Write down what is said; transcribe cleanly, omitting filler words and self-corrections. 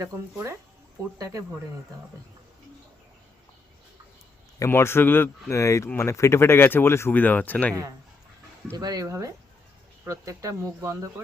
এরকম করে পুরটাকে ভরে নিতে হবে। এই মটরশুঁটিগুলো মানে ফেটে ফেটে গেছে বলে সুবিধা হচ্ছে নাকি? হ্যাঁ, এবার এভাবে প্রত্যেকটা মুখ বন্ধ করে।